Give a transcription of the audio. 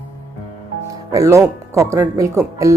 വെള്ളവും കോക്കനട്ട് മിൽക്കും.